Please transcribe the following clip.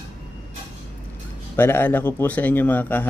Palaala ko po sa inyo mga.